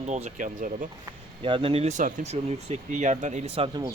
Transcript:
Olacak yalnız araba. Yerden 50 santim. Şuranın yüksekliği yerden 50 santim olacak.